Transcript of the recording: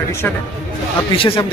Tradition है। अब पीछे से हम।